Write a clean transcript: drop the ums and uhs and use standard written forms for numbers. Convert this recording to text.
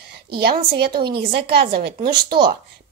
И я вам советую у них заказывать. Ну что,